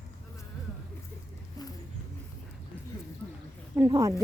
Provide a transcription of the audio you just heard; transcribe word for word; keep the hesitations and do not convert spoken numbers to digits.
มันฮ้อน